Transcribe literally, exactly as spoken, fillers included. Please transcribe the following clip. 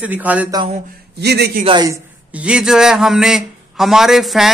दिखा देता हूं। ये देखिए गाइस, ये जो है हमने हमारे फैन।